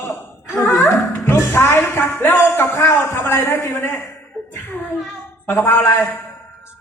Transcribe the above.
ลูกชายลูกชายแล้วกับข้าวทำอะไรให้กินวันนี้ ลูกชาย ผัดกะเพราอะไร